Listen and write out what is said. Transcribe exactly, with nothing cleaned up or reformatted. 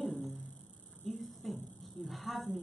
You think you have me.